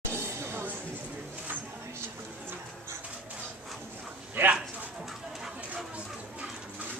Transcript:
Yeah.